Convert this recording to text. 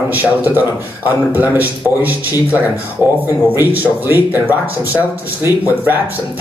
Unsheltered on an unblemished boy's cheek, like an orphan who reeks of leak and rocks himself to sleep with wraps and.